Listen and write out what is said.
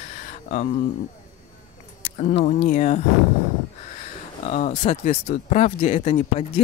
Ну, не соответствует правде, это не поддержка.